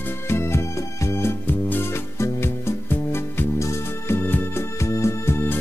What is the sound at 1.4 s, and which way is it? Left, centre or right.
Music, left.